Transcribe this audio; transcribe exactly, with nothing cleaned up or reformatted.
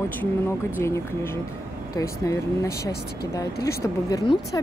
Очень много денег лежит. То есть, наверное, на счастье кидают. Или чтобы вернуться.